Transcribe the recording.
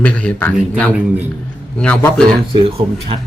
ไม่เคยเห็นป่า 1911 เงาวับเลย ตัวหนังสือคมชัด